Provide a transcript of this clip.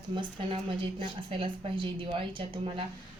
मस्त ना, मजेत ना असायलाच पाहिजे. दिवाळीच्या तुम्हाला.